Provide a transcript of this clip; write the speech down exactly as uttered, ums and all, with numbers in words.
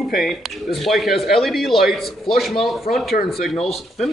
Paint. This bike has L E D lights, flush mount front turn signals, thin